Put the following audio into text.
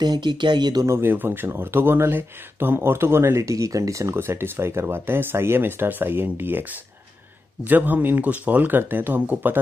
हैं कि क्या ये दोनों wave function orthogonal है, तो हम ऑर्थोगोनलिटी की कंडीशन को सेटिस्फाई करवाते हैं psi m star psi n dx। जब हम इनको सॉल्व करते हैं तो हमको पता